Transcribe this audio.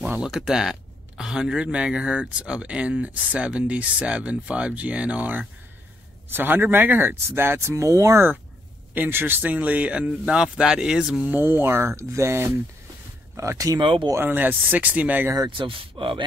Wow, look at that. 100 megahertz of N77 5GNR. So 100 megahertz, that's more, interestingly enough, that is more than T-Mobile only has 60 megahertz of